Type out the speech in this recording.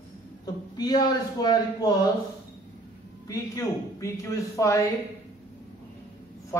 So PR square equals PQ. PQ is 5.